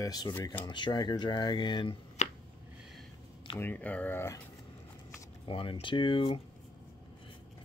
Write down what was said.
This would become a Striker Dragon. Or 1 and 2.